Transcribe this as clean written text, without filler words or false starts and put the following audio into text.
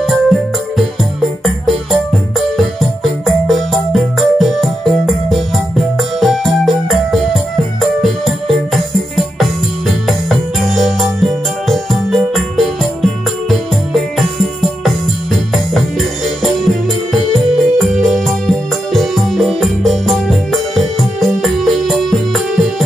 (no speech)